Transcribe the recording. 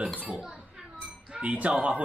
认错。你叫的话会。